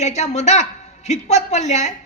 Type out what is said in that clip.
याच्या मधात खितपत पडले आहे.